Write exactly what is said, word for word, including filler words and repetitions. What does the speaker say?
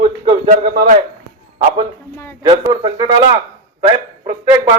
इतकं विचार करणार आहे आपण. जसवर संकट आला साहेब, प्रत्येक.